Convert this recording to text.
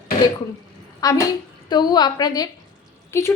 দেখুন, আমি তবু আপনাদের কিছু।